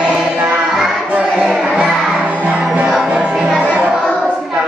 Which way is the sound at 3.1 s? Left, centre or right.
Right.